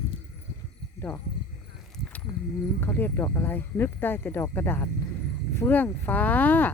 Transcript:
ดอก เขาเรียกดอกอะไร นึกได้แต่ดอกกระดาษ เฟื่องฟ้า